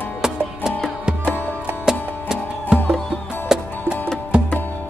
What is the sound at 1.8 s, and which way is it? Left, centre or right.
Music, centre.